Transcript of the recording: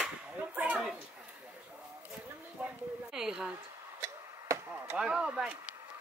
Heen gaat. Oh, bijna. Oh, bijna.